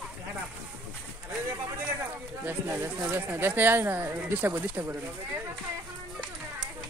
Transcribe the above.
যাস না, যাস না, যাস না, যাস না, ডিস্টার্ব করে না।